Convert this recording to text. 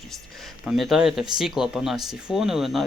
Пам'ятаєте, всі клапана сифонили.